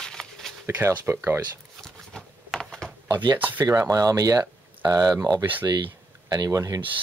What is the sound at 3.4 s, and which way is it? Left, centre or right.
Speech, right.